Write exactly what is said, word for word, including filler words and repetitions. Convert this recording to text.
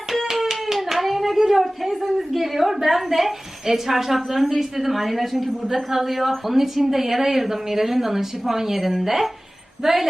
Gelsin. Aleyna geliyor, teyzemiz geliyor. Ben de e, çarşaflarını değiştirdim. Aleyna çünkü burada kalıyor. Onun için de yer ayırdım Miralinda'nın şifon yerinde. Böyle.